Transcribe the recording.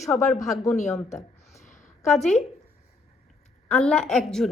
সবার ভাগ্য নিয়ন্তা। কাজেই আল্লাহ একজন।